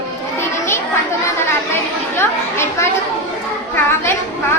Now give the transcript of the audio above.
దీనిని 1963లో Edward Craven.